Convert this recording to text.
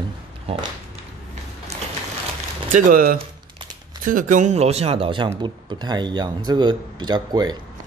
哦，这个跟楼下的好像不太一样，这个比较贵。